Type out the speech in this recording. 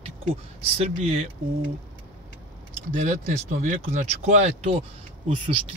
Politiku Srbije u 19. vijeku, znači koja je to u